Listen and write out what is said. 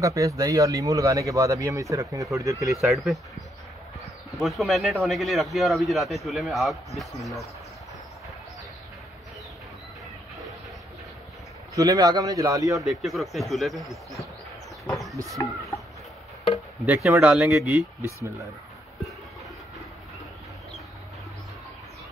का पेस्ट, दही और लीमू लगाने के बाद अभी हम इसे रखेंगे थोड़ी देर के लिए साइड पे। गोश्त को मैरिनेट होने के लिए रख दिया और अभी जलाते हैं चूल्हे में आग। बिस्मिल्लाह। चूल्हे में आग हमने जला लिया और देगचे को रखते हैं चूल्हे पे। बिस्मिल्लाह। देगचे में डाल लेंगे घी। बिस्मिल्लाह।